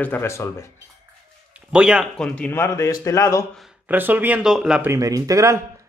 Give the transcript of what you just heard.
De resolver. Voy a continuar de este lado resolviendo la primera integral.